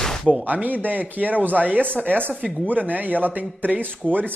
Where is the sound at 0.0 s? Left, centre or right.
Centre.